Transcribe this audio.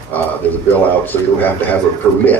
There's a bill out so you don't have to have a permit.